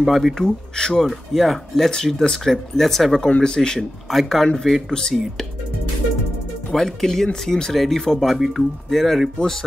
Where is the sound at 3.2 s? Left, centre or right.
Left.